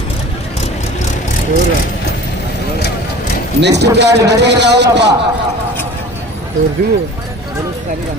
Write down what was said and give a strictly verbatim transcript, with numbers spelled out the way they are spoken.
Next brand రెడీగా రావాలప్పా.